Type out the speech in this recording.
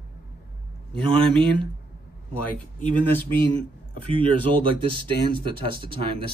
You know what I mean? Like, even this being a few years old, like, this stands the test of time. This